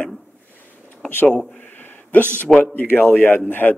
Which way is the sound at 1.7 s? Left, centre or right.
Left.